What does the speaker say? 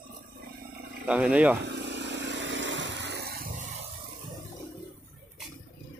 Tá vendo aí, ó?